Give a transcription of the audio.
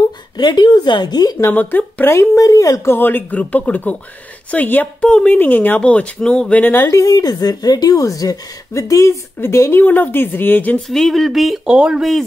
Reduce ஆகி நமக்கு primary alcoholic குரூப்பை கொடுக்கும். ஸோ எப்பவுமே நீங்க ஞாபகம் வச்சுக்கணும், when an aldehyde is reduced with any one of these reagents, we will be always